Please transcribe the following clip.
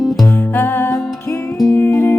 앞길을.